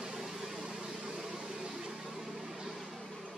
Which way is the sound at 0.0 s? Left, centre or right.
Centre.